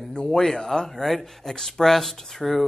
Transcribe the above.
Noia, right, expressed through